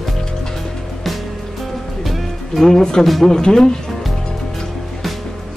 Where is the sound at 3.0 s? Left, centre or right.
Centre.